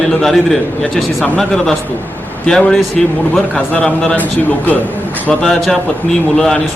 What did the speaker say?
दारिद्र्य याच्याशी सामना करत असतो, त्यावेळेस हे मुठभर खासदार आमदारांची लोक स्वतःच्या पत्नी, मुलं आणि